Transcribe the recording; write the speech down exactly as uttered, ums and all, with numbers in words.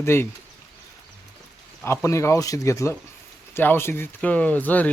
देईल. आपण एक औषध घेतलं, ते औषध इतकं जर.